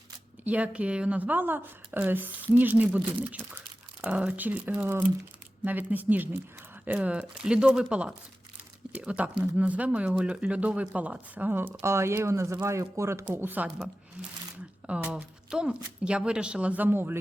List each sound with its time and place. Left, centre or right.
0.4 s speech: right
11.5 s speech: right
13.4 s speech: right
14.8 s speech: centre
16.8 s speech: right